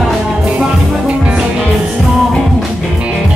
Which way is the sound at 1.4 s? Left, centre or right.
Centre.